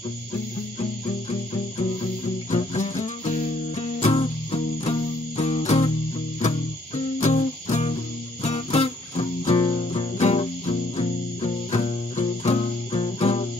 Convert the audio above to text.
(no speech)